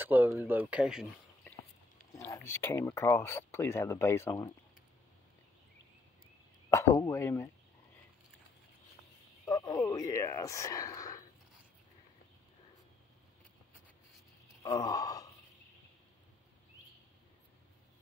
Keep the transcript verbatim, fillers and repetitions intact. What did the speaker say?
Closed location. And I just came across, please have the base on it. Oh, wait a minute. Oh, yes. Oh.